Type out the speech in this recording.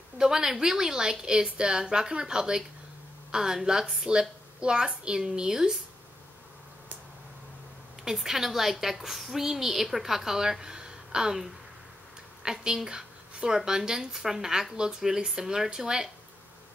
The one I really like is the Rock & Republic Luxe Lip Gloss in Muse. It's kind of like that creamy apricot color. I think Florabundance from MAC looks really similar to it.